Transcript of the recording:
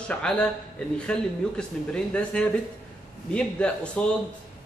على ان يخلي ال mucous membrane ده ثابت، بيبدا قصاد.